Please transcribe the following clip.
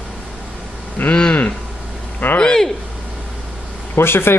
All right. What's your favorite?